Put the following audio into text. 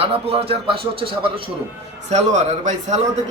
রানা প্লাজার পাশে হচ্ছে সাভারের শোরুম। সালোয়ার, আর ভাই সালোয়ার দেখলে।